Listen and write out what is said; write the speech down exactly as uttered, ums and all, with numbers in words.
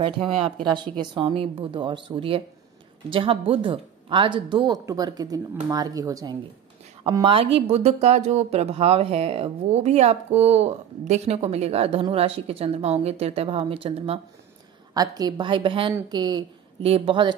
बैठे हुए हैं आपकी राशि के स्वामी बुध और सूर्य, जहां बुध आज दो अक्टूबर के दिन मार्गी हो जाएंगे। अब मार्गी बुध का जो प्रभाव है वो भी आपको देखने को मिलेगा। धनु राशि के चंद्रमा होंगे, तृतीय भाव में चंद्रमा आपके भाई बहन के लिए बहुत।